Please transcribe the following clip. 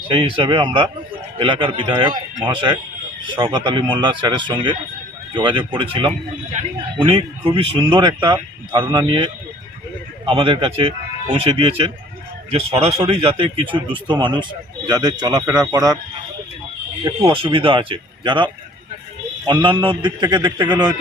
সেই হিসাবে আমরা এলাকার বিধায়ক মহাশয় শওকত আলী মোল্লা স্যারের সঙ্গে যোগাযোগ করেছিলাম। উনি খুবই সুন্দর একটা ধারণা নিয়ে আমাদের কাছে পৌঁছে দিয়েছেন যে সরাসরি যাতে কিছু দুস্থ মানুষ, যাদের চলাফেরা করার একটু অসুবিধা আছে, যারা অন্যান্য দিক থেকে দেখতে গেলে হয়তো।